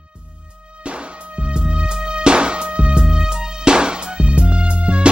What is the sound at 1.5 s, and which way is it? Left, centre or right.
Music, right.